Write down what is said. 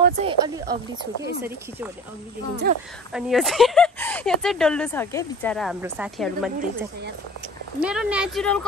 म चाहिँ अलि अग्ली छु कि, यसरी खिच्यो भने अग्ली देखिन्छ। अनि यो चाहिँ डल्लो छ क्या बिचरा हाम्रो साथीहरूमध्ये चाहिँ। मेरो नेचुरल।